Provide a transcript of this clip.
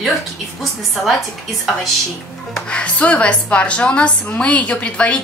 Легкий и вкусный салатик из овощей. Соевая спаржа у нас, мы ее предварительно